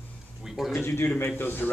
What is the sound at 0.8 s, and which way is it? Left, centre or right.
Speech, left.